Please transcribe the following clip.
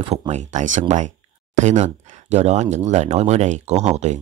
Phục mày tại sân bay. Thế nên, do đó những lời nói mới đây của Hồ Tuyền.